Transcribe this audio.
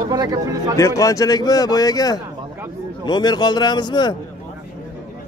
Dehqonchilikmi boyaga? Nomer qoldiramizmi?